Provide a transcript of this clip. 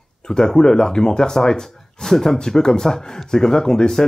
Tout à coup, l'argumentaire s'arrête. C'est un petit peu comme ça. C'est comme ça qu'on décèle.